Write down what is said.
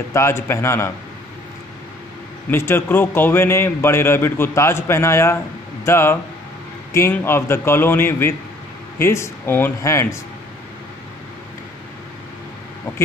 ताज पहनाना। Mister crow कौवे ने बड़े रैबिट को ताज पहनाया। The king of the colony with his own hands. Okay.